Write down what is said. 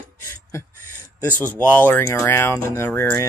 This was wallering around in the rear